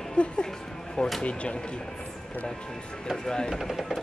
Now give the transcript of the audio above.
4K Junkie Productions, the drive.